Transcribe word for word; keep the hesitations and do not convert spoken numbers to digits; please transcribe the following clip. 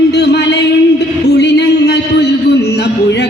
മലയുണ്ട്, പുളിനങ്ങൾ പുൽകുന്ന പുഴ.